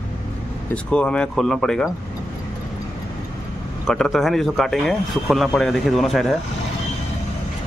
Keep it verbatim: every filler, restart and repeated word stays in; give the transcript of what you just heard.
इसको हमें खोलना पड़ेगा, कटर तो है नहीं जिसको काटेंगे, इसको खोलना पड़ेगा। देखिए दोनों साइड है।